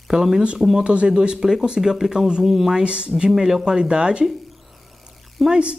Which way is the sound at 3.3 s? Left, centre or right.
Centre.